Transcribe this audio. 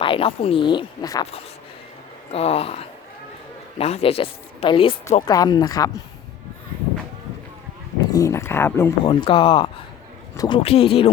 ไปเนาะพรุ่งนี้นะครับ ก็ เนาะเดี๋ยวจะไป list โปรแกรมนะครับ นี่นะครับลุงพลก็ ทุกๆที่ที่ลุง